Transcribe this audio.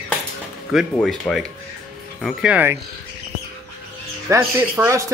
Good boy, Spike. Okay. That's it for us.